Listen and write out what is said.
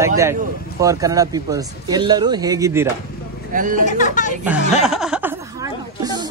Like that for Kannada peoples. ಎಲ್ಲರೂ ಹೇಗಿದ್ದೀರಾ? ಎಲ್ಲರೂ.